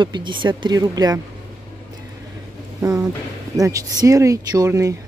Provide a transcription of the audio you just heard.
153 рубля. Значит, серый, черный.